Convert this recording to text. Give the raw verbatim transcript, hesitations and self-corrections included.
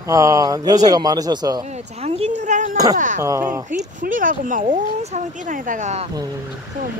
아, 연세가 많으셔서. 예, 장기인 줄 알았나 봐. 아. 그래, 그게 풀리가고 막 온 사방 뛰다니다가 음. 저.